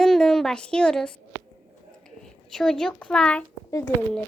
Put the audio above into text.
Dın dın başlıyoruz. Çocuklar, bugünlük.